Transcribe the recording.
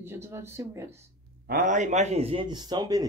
Benedito lá de Silveiras. Ah, a imagenzinha de São Benedito.